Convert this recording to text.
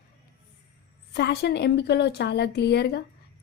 Fashion ఎంపికలో చాలా క్లియర్గా.